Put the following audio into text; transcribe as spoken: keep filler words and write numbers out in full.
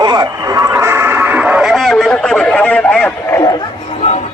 Over. Over, ladies over, over and out.